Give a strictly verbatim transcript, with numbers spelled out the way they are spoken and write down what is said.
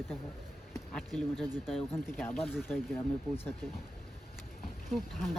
যেতে হয়, আট কিলোমিটার যেতে হয়, ওখান থেকে আবার যেতে হয় গ্রামে পৌঁছাতে। খুব ঠান্ডা।